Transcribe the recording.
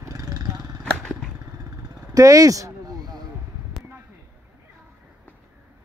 23।